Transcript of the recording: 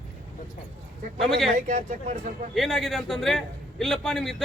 ನಮಗೆ ಏನಾಗಿದೆ ಅಂತಂದ್ರೆ, ಇಲ್ಲಪ್ಪ, ನಿಮ್ಗೆ.